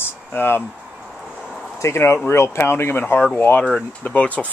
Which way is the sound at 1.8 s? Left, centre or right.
Left.